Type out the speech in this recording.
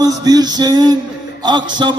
Bir şeyin akşamı.